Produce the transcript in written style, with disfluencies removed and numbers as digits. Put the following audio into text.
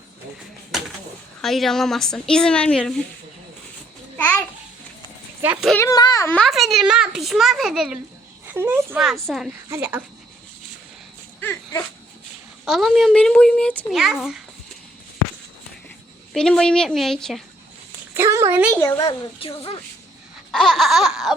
Hayır, alamazsın. İzin vermiyorum. Ver. Yaparım ha. Mahvederim ha. Pişman ederim. Ne diyorsun sen? Hadi al. Alamıyorum, benim boyum yetmiyor. Ya. Benim boyum yetmiyor iki. Sen bana yalan atıyorsun. Aa, aa, aa.